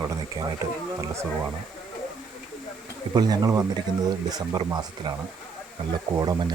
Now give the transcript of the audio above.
അവിടെ നിൽക്കാനായിട്ട് നല്ല സുഖമാണ്. ഇപ്പോൾ ഞങ്ങൾ വന്നിരിക്കുന്നത് ഡിസംബർ മാസത്തിലാണ്. നല്ല കോടമഞ്ഞ്.